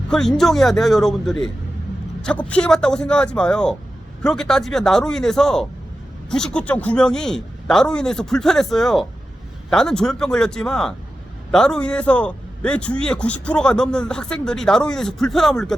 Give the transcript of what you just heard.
그걸 인정해야 돼요, 여러분들이. 자꾸 피해봤다고 생각하지 마요. 그렇게 따지면 나로 인해서 99.9명이 나로 인해서 불편했어요. 나는 조현병 걸렸지만 나로 인해서 내 주위에 90%가 넘는 학생들이 나로 인해서 불편함을 느꼈.